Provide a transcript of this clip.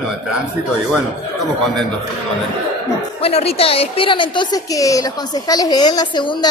De tránsito y bueno, estamos contentos, contentos. Bueno, Rita, ¿esperan entonces que los concejales le den la segunda